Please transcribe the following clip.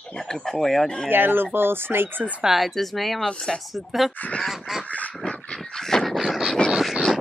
You're a good boy, aren't you? Yeah, I love all snakes and spiders, mate. I'm obsessed with them.